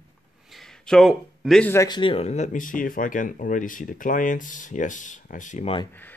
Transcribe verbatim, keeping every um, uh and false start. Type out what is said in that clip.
So this is actually, let me see if I can already see the clients. Yes, I see my